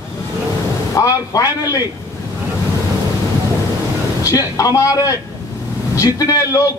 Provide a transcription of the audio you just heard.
और फाइनली हमारे जितने लोग।